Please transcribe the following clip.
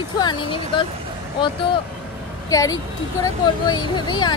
কিছু আনিনি, because অত ক্যারি কী করে করবো এইভাবেই।